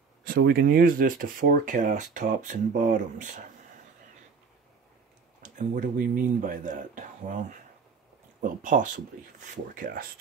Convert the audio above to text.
So we can use this to forecast tops and bottoms. And what do we mean by that? Well, possibly forecast.